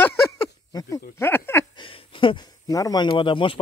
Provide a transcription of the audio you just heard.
Нормально вода. Можешь.